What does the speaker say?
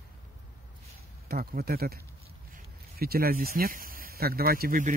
Так, вот этот фитиля здесь нет. Так, давайте выберем.